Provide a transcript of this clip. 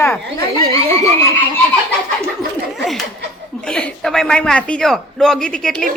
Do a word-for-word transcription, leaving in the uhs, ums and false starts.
તો ભાઈ, મારી માસી જો ડોગીથી કેટલી.